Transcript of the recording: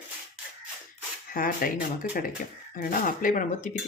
Hair dye நமக்கு கிடைக்கும். இல்லைன்னா அப்ளை பண்ணும்போது திப்பி.